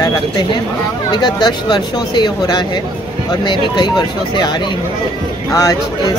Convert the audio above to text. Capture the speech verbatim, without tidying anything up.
रखते हैं। विगत दस वर्षों से ये हो रहा है और मैं भी कई वर्षों से आ रही हूँ। आज इस।